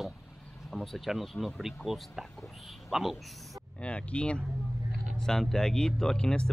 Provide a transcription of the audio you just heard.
Vamos a echarnos unos ricos tacos. ¡Vamos! Aquí en Santiaguito, aquí en este